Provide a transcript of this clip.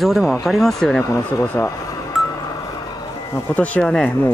像でも分かりますよね、この凄さ。今年はね、もう。